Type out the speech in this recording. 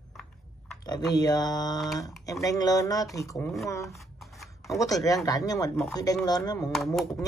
Tại vì em đăng lên á thì cũng không có thời gian rảnh, nhưng mà một khi đăng lên á mọi người mua cũng.